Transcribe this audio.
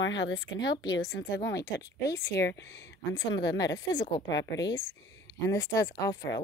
How this can help you, since I've only touched base here on some of the metaphysical properties, and this does offer a